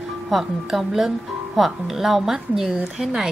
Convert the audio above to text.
hoặc cong lưng hoặc lau mắt như thế này.